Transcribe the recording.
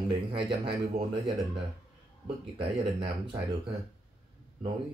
Điện 220V ở gia đình là bất kể gia đình nào cũng xài được ha. Nối.